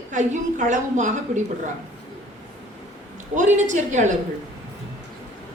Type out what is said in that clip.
கையும் களவுமாக பிடிபடுறாங்க. ஓரின சேர்க்கையாளர்கள்.